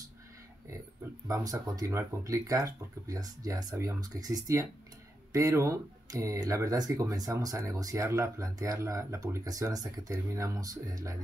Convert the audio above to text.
Vamos a continuar con ClickCard porque pues ya sabíamos que existía, pero la verdad es que comenzamos a negociarla, a plantear la publicación hasta que terminamos la